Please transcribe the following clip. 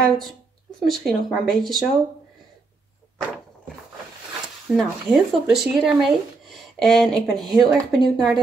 Uit. Of misschien nog maar een beetje zo. Nou, heel veel plezier daarmee. En ik ben heel erg benieuwd naar de